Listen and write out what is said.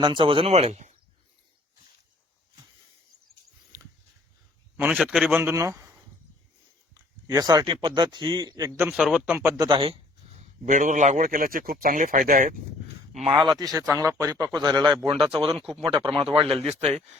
बोंडांचं वजन वाढेल. म्हणून शेतकरी बंधूंनो, SRT पद्धत ही एकदम सर्वोत्तम पद्धत आहे. बेडवर लागवड केल्याचे खूप चांगले फायदे आहेत. माल अतिशय चांगला परिपक्व झालेला आहे. बोंडाचं वजन खूप मोठ्या प्रमाणात वाढलेलं दिसतंय.